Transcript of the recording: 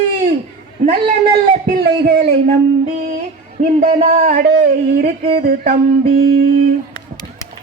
நல்ல நல்ல பிள்ளைகளை நம்பி இந்த நாடே இருக்குது தம்பி.